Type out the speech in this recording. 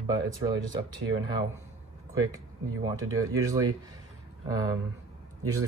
But it's really just up to you and how quick you want to do it. Usually